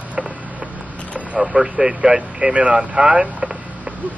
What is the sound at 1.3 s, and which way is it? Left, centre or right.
Speech, centre.